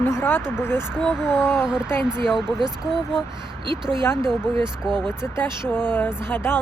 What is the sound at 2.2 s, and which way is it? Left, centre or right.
Speech, centre.